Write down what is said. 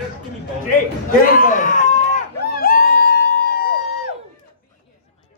Give me both. Jake. Give them both.